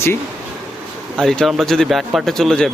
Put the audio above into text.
আর এটা আমরা যদি ব্যাক পার্টে চলে যাই।